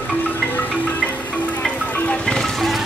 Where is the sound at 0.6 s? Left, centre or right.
Left; by 2.7 s centre.